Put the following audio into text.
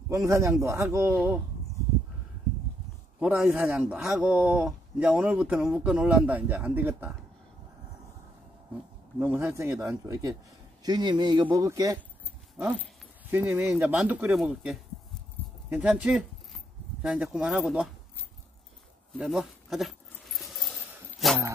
꿩사냥도 하고 고라니 사냥도 하고. 이제 오늘부터는 묶어 놓을란다. 이제 안 되겠다. 어? 너무 살생해도 안 좋아. 이렇게 주님이 이거 먹을게. 어? 주님이 이제 만두 끓여 먹을게. 괜찮지? 자, 이제 그만하고 놔. 이제 놔. 가자. 자.